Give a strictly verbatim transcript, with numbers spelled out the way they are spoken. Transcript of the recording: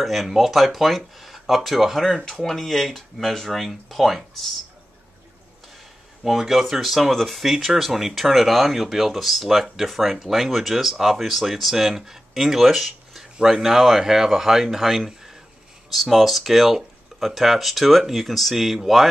And multi-point up to one hundred twenty-eight measuring points. When we go through some of the features, when you turn it on, you'll be able to select different languages. Obviously, it's in English. Right now I have a Heidenhain small scale attached to it. You can see why.